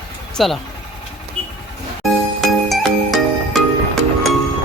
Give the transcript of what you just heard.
चला.